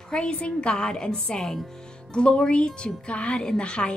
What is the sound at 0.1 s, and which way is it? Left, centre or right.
A woman's voice, left.